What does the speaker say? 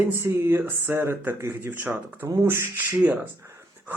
Серед таких дівчаток. Тому ще раз.